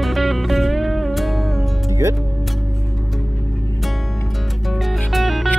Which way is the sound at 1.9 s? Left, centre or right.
Right.